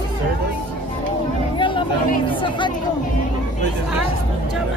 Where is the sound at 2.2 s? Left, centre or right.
Centre.